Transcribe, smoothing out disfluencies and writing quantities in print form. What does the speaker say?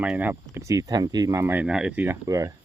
ใหม่นะครับ FC ท่านที่มาใหม่นะครับ FC นะเพื่อ